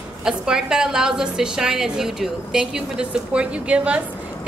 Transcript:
A spark that allows us to shine as you do. Thank you for the support you give us.